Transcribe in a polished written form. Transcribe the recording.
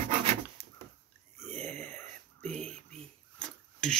Yeah, baby.